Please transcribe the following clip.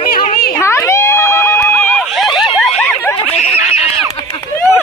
আমি।